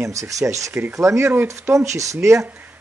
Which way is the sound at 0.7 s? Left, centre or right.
Right.